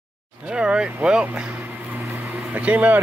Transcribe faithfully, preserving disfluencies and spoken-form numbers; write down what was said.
All right, well, I came out.